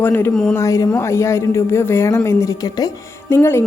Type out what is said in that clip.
ഒരു 3000-മോ 5000 രൂപയോ വേണം എന്നിരിക്കട്ടെ. നിങ്ങൾ.